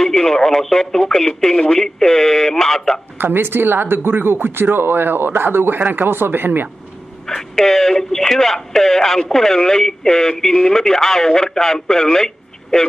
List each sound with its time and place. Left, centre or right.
0.0 s speech: centre
3.2 s speech: right
5.8 s speech: right
6.0 s speech: right
7.2 s speech: centre